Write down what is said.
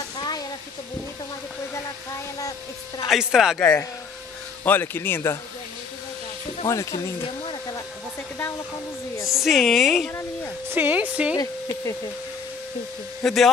Cai, ela fica bonita, mas depois ela cai, ela estraga. Aí estraga, é. Olha que linda. É muito legal. Olha que linda. Você que dá aula pra Luzia. Sim. Sim, sim. Eu dei.